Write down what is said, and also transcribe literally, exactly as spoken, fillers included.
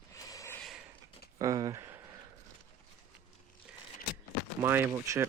Е, маємо ще.